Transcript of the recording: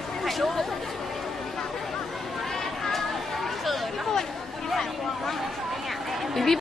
ถ่ายรูป เขิน พี่ปุ่นถ่าย พี่